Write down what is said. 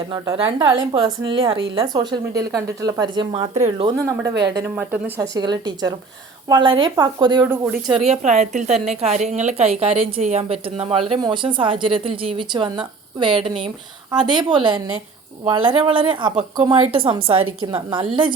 കേട്ടോ. രണ്ടാളെയും പേഴ്സണലി അറിയില്ല, സോഷ്യൽ മീഡിയയിൽ കണ്ടിട്ടുള്ള പരിചയം മാത്രമേ ഉള്ളൂ. ഒന്ന് നമ്മുടെ വേടനും മറ്റൊന്ന് ശശികല ടീച്ചറും. വളരെ പക്വതയോടുകൂടി ചെറിയ പ്രായത്തിൽ തന്നെ കാര്യങ്ങൾ കൈകാര്യം ചെയ്യാൻ പറ്റുന്ന, വളരെ മോശം സാഹചര്യത്തിൽ ജീവിച്ചു വന്ന വേടനെയും അതേപോലെ തന്നെ വളരെ വളരെ അപക്വമായിട്ട് സംസാരിക്കുന്ന നല്ല